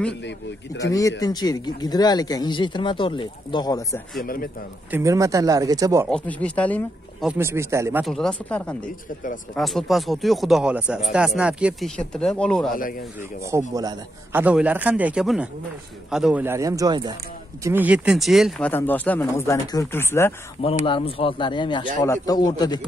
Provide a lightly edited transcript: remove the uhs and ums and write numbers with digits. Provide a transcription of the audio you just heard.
2007-yil, gidrolika, injektor motorli, xudo xolasa. Temir metan. Temir metanlarigacha bor. 65 talikmi? 65 talik. Motorda расход lari qanday? Hech qayerda расход. Расход pasxodi yo'q, xudo xolasa. Ustasini olib kelib tekshirtirib olaveradi. Xohlagan joyga. Xo'p bo'ladi. Ходовой lari qanday aka buni? Ходовой lari ham joyida. 2007-yil vatandoshlar, mana o'zlaring ko'rib turibsizlar. Balonlarimiz holatlari ham yaxshi holatda, o'rtada.